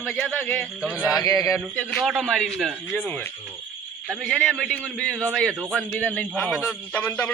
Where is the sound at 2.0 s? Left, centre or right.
Centre.